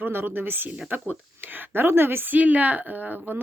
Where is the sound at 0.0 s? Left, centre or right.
Right.